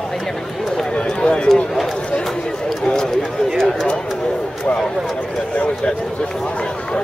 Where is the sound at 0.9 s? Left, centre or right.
Left.